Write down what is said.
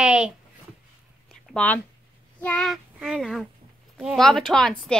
Hey. Mom. Yeah, I know. Yeah. Lavatron stick.